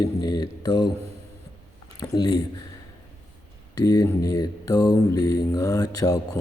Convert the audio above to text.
2 3 4 1 2 3 4 5 6 9။